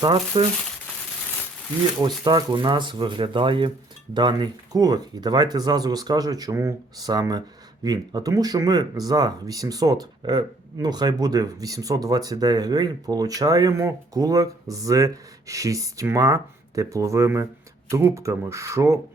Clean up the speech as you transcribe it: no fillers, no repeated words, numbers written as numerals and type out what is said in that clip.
І ось так у нас виглядає даний кулер. І давайте зразу розкажу, чому саме він. А тому що ми за 800, ну хай буде 829 гривень, получаємо кулер з 6 тепловими трубками, що